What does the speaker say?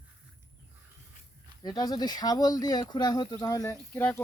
এটা যদি শাবল দিয়ে খুঁড়া হতো তাহলে কিরকম।